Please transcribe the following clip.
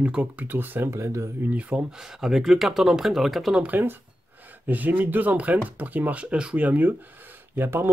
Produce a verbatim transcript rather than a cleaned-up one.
Une coque plutôt simple, hein, de uniforme, avec le capteur d'empreinte. Alors le capteur d'empreinte, j'ai mis deux empreintes pour qu'il marche un chouïa mieux. Il y a par